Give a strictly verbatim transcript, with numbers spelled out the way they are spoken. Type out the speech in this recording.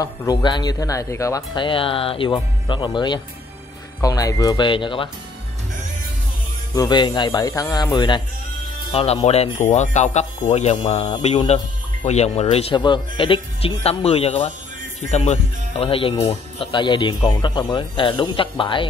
Ruột gan như thế này thì các bác thấy yêu không? Rất là mới nha. Con này vừa về nha các bác, vừa về ngày bảy tháng mười này. Đó là model của cao cấp của dòng Pioneer, của dòng Receiver ét ích chín tám mươi nha các bác, chín tám mươi. Các bác thấy dây nguồn, tất cả dây điện còn rất là mới. Đây là đúng chất bãi.